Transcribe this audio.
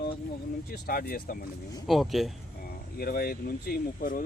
నుంచి స్టార్ట్ చేస్తామండి మేము. ఓకే. 25 నుంచి 30 రోజులు.